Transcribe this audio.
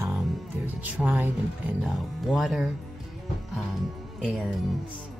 There's a trine and water, and